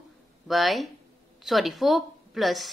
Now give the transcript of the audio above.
by, sorry, 4 plus